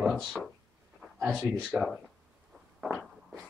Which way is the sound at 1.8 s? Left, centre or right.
Centre.